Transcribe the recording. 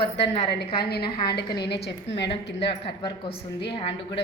వద్దన్నారండి, కానీ నేను హ్యాండ్కి నేనే చెప్పి మేడం కింద కట్ వర్క్ వస్తుంది, హ్యాండ్ కూడా.